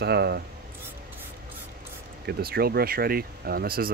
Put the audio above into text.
Get this drill brush ready. This is